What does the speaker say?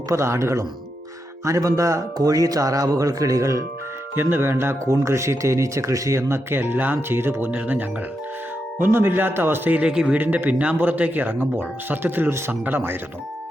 30 ആടുകളും അനുബന്ധ കോഴി, താറാവുകൾ, കിളികൾ എന്ന് വേണ്ട കൂൺ കൃഷി, തേനീച്ച കൃഷി എന്നൊക്കെ എല്ലാം ചെയ്തു പോന്നിരുന്ന ഞങ്ങൾ ഒന്നുമില്ലാത്ത അവസ്ഥയിലേക്ക് വീടിന്റെ പിന്നാമ്പുറത്തേക്ക് ഇറങ്ങുമ്പോൾ സത്യത്തിൽ ഒരു സങ്കടമായിരുന്നു.